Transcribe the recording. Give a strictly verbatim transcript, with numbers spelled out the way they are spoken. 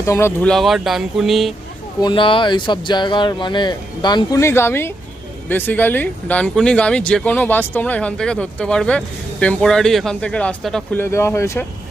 তোমরা ধুলাগড়, ডানকুনি, কোনা এইসব জায়গার, মানে ডানকুনিগামী, বেসিক্যালি ডানকুনিগামী যে কোনো বাস তোমরা এখান থেকে ধরতে পারবে। টেম্পোরারি এখান থেকে রাস্তাটা খুলে দেওয়া হয়েছে।